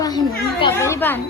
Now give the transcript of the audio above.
หนูกลับไปที่บ้าน